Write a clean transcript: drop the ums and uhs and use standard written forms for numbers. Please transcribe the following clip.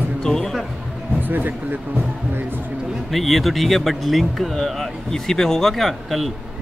तो इसमें चेक कर लेता हूँ लाइव स्ट्रीम। नहीं, ये तो ठीक है, बट लिंक इसी पे होगा क्या कल?